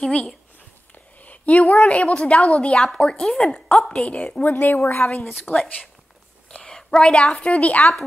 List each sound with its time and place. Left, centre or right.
1.2 s a woman's voice: left
4.5 s a woman's voice: left
5.5 s a woman's voice: centre